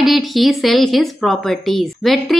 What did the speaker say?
Did he sell his properties? வெற்றி.